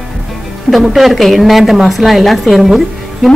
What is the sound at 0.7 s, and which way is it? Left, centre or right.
A woman's voice, centre.